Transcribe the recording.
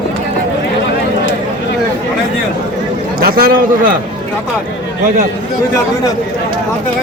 দাঁতা না দাদা? কয় দাঁত? দুই দাঁত, দুই দাঁত।